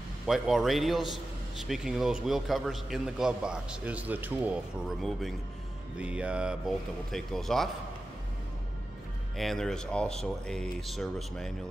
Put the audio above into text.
Whitewall radials. Speaking of those wheel covers, in the glove box is the tool for removing the bolt that will take those off. And there is also a service manual.